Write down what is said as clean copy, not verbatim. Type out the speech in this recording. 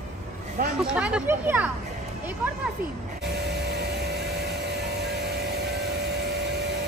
बंद क्यों किया? एक और था सीन।